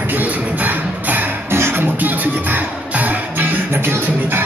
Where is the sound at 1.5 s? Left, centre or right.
Right.